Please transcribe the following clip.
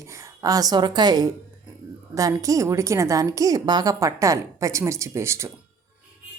ఆ సొరకాయ దానికి ఉడికిన దానికి బాగా పట్టాలి పచ్చిమిర్చి పేస్టు.